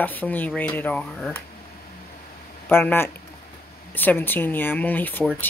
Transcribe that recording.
Definitely rated R. But I'm not 17 yet, I'm only 14.